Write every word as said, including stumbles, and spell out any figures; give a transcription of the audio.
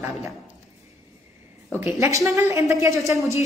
ഉണ്ടാവില്ല. ഓക്കെ, ലക്ഷണങ്ങൾ എന്തൊക്കെയാ ചോദിച്ചാൽ മുജീഷ്.